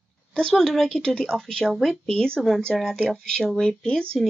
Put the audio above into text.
This will direct you to the official web page. Once you're at the official web page, you